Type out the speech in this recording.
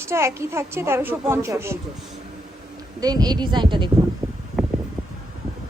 একই থাকছে 1350। দেন এই ডিজাইনটা দেখুন।